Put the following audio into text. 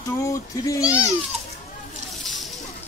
2 3।